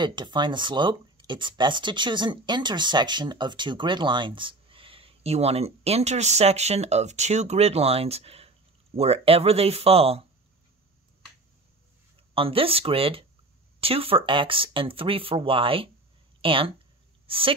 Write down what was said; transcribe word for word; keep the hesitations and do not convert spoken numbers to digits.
To find the slope, it's best to choose an intersection of two grid lines. You want an intersection of two grid lines wherever they fall. On this grid, two for X and three for Y, and six.